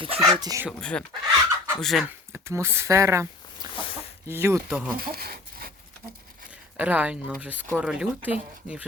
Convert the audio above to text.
Відчувається, що вже атмосфера лютого. Реально, вже скоро лютий, і вже.